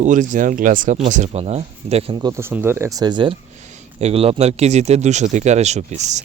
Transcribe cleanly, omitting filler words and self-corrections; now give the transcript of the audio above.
Original glass cup মাছের পোনা। দেখেন কত সুন্দর এক সাইজের। এগুলো আপনার কেজিতে 200 থেকে 250 পিস।